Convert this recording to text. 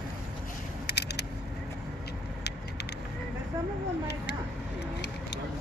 But some of them might not, you know.